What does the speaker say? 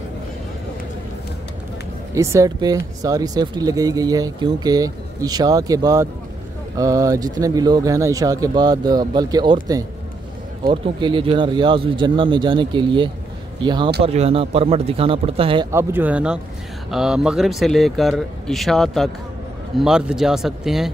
इस साइड पे सारी सेफ्टी लगाई गई है क्योंकि ईशा के बाद जितने भी लोग हैं ना, ईशा के बाद बल्कि औरतों के लिए जो है ना रियाज़ुल जन्ना में जाने के लिए यहाँ पर जो है ना परमिट दिखाना पड़ता है। अब जो है ना मगरिब से लेकर ईशा तक मर्द जा सकते हैं।